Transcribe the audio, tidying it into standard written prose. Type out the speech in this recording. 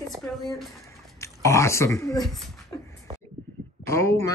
It's brilliant. Awesome. Oh my.